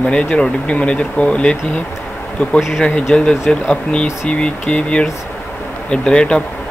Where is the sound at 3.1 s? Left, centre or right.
Centre.